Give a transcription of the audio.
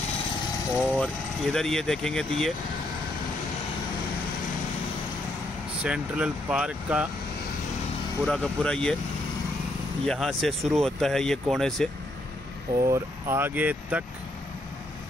और इधर ये देखेंगे तो ये सेंट्रल पार्क का पूरा का पूरा ये यहाँ से शुरू होता है, ये कोने से और आगे तक।